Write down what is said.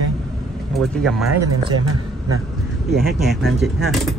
Quay cái gầm máy cho anh em xem ha. Nè, cái dạng hát nhạc nè anh chị ha.